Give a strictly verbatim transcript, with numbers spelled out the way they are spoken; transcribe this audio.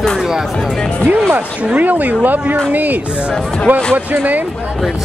You must really love your niece. Yeah. What, what's your name?